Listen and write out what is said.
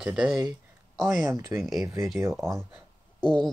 Today, I am doing a video on all